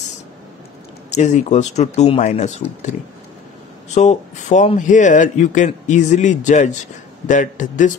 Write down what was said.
is equals to 2 minus root 3. So from here you can easily judge that this